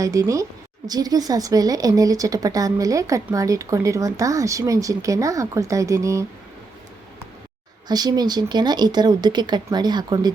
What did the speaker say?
ಇದ್ದೀನಿ. ಜೀರಿಗೆ, ಸಾಸಿವೆ ಎಲ್ಲ ಎಣ್ಣೆಲಿ ಚಟಪಟ ಅಂದಮೇಲೆ ಕಟ್ ಮಾಡಿ ಇಟ್ಕೊಂಡಿರುವಂತಹ ಹಸಿಮೆಣ್ಸಿನ್ಕಾಯಿನ ಹಾಕ್ಕೊಳ್ತಾ ಇದ್ದೀನಿ. ಹಸಿಮೆಣ್ಸಿನ್ಕಾಯಿನ ಈ ಥರ ಉದ್ದಕ್ಕೆ ಕಟ್ ಮಾಡಿ ಹಾಕ್ಕೊಂಡಿದ್ದೀನಿ.